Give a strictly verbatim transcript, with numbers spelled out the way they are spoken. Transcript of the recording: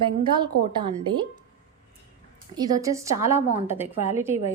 బెంగాల్ కోట అండి. ఇది వచ్చేసి చాలా బాగుంటుంది క్వాలిటీ.